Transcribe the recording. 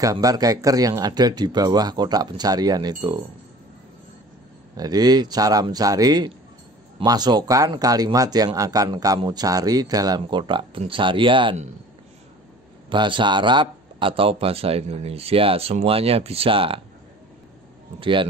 Gambar keker yang ada di bawah kotak pencarian itu. Jadi cara mencari, masukkan kalimat yang akan kamu cari dalam kotak pencarian. Bahasa Arab atau bahasa Indonesia, semuanya bisa. Kemudian